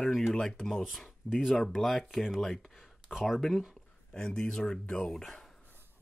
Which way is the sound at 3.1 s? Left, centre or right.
Centre.